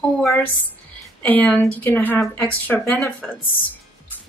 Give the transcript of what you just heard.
Pores, and you're gonna have extra benefits.